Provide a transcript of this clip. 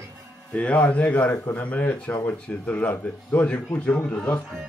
I ja njega rekao, ne neće ja moći izdržati. Dođem kući, mogu da zaspim.